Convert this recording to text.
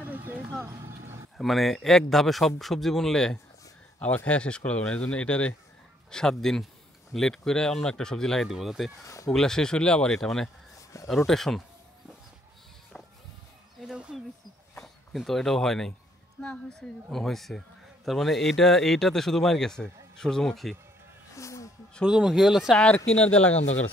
মানে এক ধাপে সব সবজি বুনলে আবার খাইয়া শেষ করা যাবে না, এই জন্য এটারে 7 দিন লেট করে অন্য একটা সবজি লাগিয়ে দিব, যাতে ওগুলা শেষ হলে আবার এটা মানে রোটেশন। কিন্তু এটাও হয় নাই, হয়েছে। তার মানে এইটাতে শুধু মার গেছে সূর্যমুখী। সূর্যমুখী হলো চার কিনার দিয়ে লাগানো দরকার।